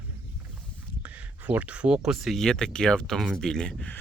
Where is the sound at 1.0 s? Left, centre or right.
Right.